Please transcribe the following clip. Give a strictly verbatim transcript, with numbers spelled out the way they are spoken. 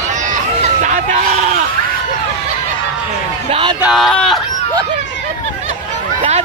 தாத்தா தாத்தா.